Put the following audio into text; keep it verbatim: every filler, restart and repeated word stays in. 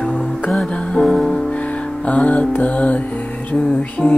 から与える。